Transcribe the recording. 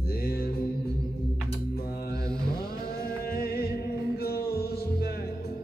Then my mind goes back.